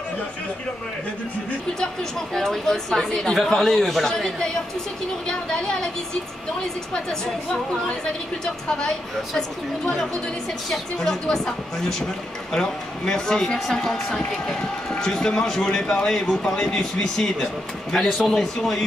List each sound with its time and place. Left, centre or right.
1.8 s a woman's voice: centre
9.3 s speech: centre